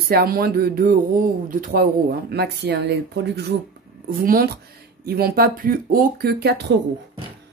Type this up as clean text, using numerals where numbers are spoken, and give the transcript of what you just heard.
C'est à moins de 2 euros ou de 3 euros, hein, maxi. Hein. Les produits que je vous montre, ils vont pas plus haut que 4 euros.